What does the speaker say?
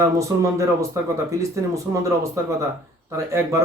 মুসলমানদের অবস্থার কথা, ফিলিস্তিনি মুসলমানদের অবস্থার কথা তারা একবার।